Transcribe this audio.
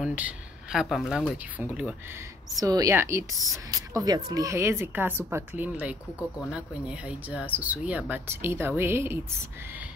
Hapa mlango ikifunguliwa. So yeah, it's obviously haiwezi kaa super clean like huko kona kwenye haijasusuia, but either way it's